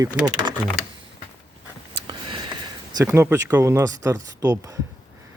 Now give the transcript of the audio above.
Кнопочкою. Це кнопочка у нас старт-стоп.